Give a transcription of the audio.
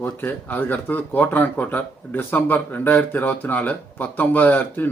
Okay, அதுக்கு அடுத்தது quarter on quarter December 2024 19,100.